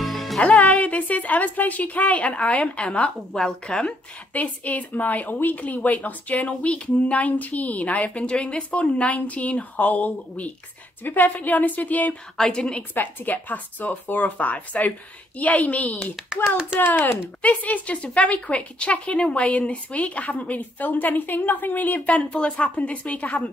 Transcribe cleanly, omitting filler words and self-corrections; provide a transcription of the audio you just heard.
Hello, this is Emma's Place UK and I am Emma. Welcome. This is my weekly weight loss journal, week 19. I have been doing this for 19 whole weeks. To be perfectly honest with you, I didn't expect to get past sort of 4 or 5. So yay me, well done. This is just a very quick check-in and weigh-in this week. I haven't really filmed anything. Nothing really eventful has happened this week. I haven't